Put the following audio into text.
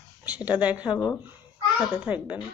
সেটা দেখাবো, সাথে থাকবেন।